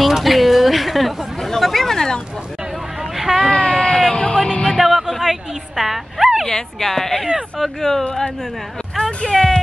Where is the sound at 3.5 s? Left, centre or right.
Left.